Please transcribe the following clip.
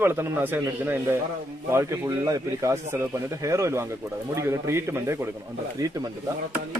வளர்த்தணும்னு ஆசை இருந்துச்சுன்னா இந்த வாழ்க்கை ஃபுல்லா இப்படி காசு செலவு பண்ணிட்டு ஹேர் ஆயில் வாங்கக்கூடாது. முடிக்கு ஒரு ட்ரீட்மெண்டே கொடுக்கணும். அந்த ட்ரீட்மெண்ட் தான்.